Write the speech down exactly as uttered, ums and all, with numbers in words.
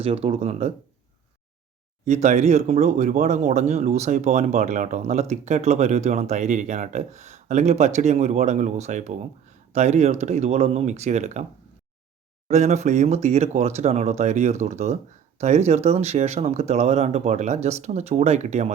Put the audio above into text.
ചേർത്ത് കൊടുക്കുന്നുണ്ട്. ഈ തൈര് ചേർക്കുമ്പോൾ ഒരുപാട് അങ്ങ് ഉടഞ്ഞ് ലൂസായി പോകാനും പാടില്ല കേട്ടോ. നല്ല തിക്കായിട്ടുള്ള പരുവത്തിൽ വേണം തൈര് ഇരിക്കാനായിട്ട്, അല്ലെങ്കിൽ പച്ചടി അങ്ങ് ഒരുപാട് അങ്ങ് ലൂസായി പോകും. തൈര് ചേർത്തിട്ട് ഇതുപോലെ ഒന്ന് മിക്സ് ചെയ്തെടുക്കാം. ഇവിടെ ഞാൻ ഫ്ലെയിം തീരെ കുറച്ചിട്ടാണ് കേട്ടോ തൈര് ചേർത്ത് കൊടുത്തത്. തൈര് ചേർത്തതിന് ശേഷം നമുക്ക് തിളവരാണ്ട് പാടില്ല, ജസ്റ്റ് ഒന്ന് ചൂടായി കിട്ടിയാൽ മതി.